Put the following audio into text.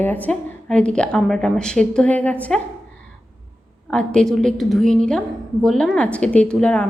গেছে। আর এদিকে আমড়াটা আমার সেদ্ধ হয়ে গেছে। আর তেঁতুলটা একটু ধুয়ে নিলাম। বললাম না আজকে তেঁতুল আর।